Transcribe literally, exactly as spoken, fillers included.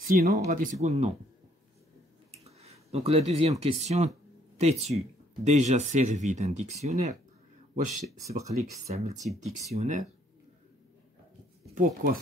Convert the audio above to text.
Sinon غادي تقول non. Donc la deuxième question: t'es-tu déjà servi d'un dictionnaire? واش سبق ليك استعملتي ال dictionnaire? Pourquoi?